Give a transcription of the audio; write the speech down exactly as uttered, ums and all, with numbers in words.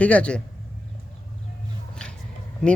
ঠিক আছে।